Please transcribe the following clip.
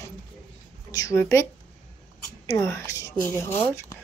Just rip it. Oh, it's really hard.